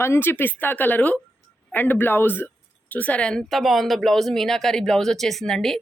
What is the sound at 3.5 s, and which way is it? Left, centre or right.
Speech, centre.